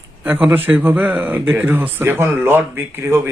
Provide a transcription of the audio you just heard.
এখনো সেইভাবে বিক্রি হচ্ছে না। যখন লট বিক্রি হবে।